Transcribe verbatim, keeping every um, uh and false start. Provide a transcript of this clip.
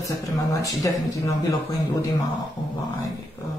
Prema, znači, definitivno bilo kojim ljudima ovaj,